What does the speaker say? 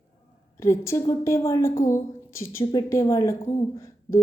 రెచ్చగొట్టే వాళ్లకు, చిచ్చు పెట్టే వాళ్లకు.